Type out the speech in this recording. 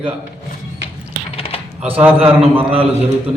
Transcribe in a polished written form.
అసాధారణ మరణాలు జరుగుతున్నాయి.